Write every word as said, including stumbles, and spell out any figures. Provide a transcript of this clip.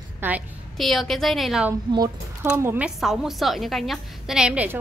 Đấy. Thì cái dây này là một hơn một mét sáu một sợi nha các anh nhá. Dây này em để cho.